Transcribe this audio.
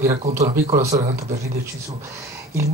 Vi racconto una piccola storia tanto per riderci su. Il